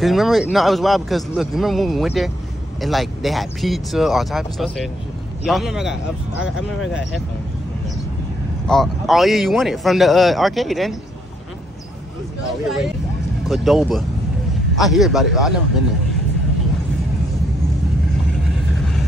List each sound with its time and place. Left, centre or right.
0.0 s speech: centre
6.3 s speech: left
8.6 s speech: centre
12.6 s speech: centre